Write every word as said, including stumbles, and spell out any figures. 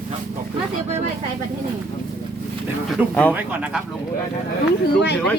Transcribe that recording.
มาเสียไปไว้ใส่บัตรที่นี่ ลุงถือไว้ก่อนนะครับลุง ลุงถือไว้ ลุงถือไว้